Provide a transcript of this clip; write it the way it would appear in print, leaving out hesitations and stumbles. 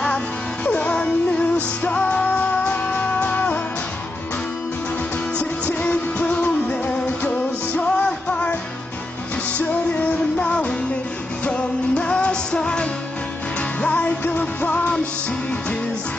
Have a new start. Tick, tick, boom, there goes your heart. You should have known it from the start. Like a bomb, she is.